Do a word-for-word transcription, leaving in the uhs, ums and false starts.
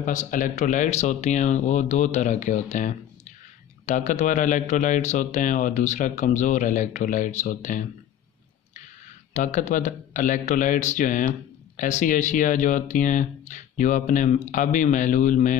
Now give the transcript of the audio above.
पास electrolytes होती हैं वो दो तरह के होते हैं, ताकतवर इलेक्ट्रोलाइट्स होते हैं और दूसरा कमज़ोर इलेक्ट्रोलाइट्स होते हैं। ताकतवर इलेक्ट्रोलाइट्स जो हैं ऐसी अशिया जो होती हैं जो अपने आबी महलूल में।